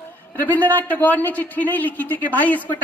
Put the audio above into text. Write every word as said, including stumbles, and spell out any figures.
रविंद्रनाथ टैगोर ने चिट्ठी नहीं लिखी थी कि भाई इसको।